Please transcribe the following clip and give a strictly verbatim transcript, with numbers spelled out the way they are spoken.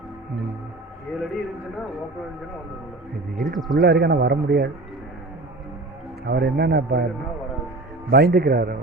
ம். ஏழு அடி இருந்துச்சுன்னா ஓப்பன் இருந்துச்சுன்னா வந்துடும். இது இருக்குது, ஃபுல்லாக இருக்குது, ஆனால் வர முடியாது. அவர் என்னென்ன ப வராது. பயந்துக்கிறாரு.